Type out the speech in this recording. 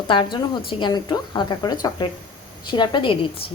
তার জন্য হচ্ছে কি আমি একটু হালকা করে চকলেট সিরাপটা দিয়ে দিচ্ছি।